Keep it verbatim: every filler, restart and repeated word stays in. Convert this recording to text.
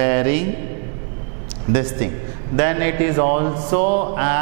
Bearing this thing. Then it is also.